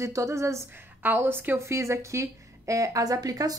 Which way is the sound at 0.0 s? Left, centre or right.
Right.